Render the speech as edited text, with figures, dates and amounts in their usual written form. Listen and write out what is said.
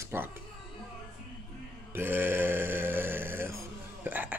Spot. Peace.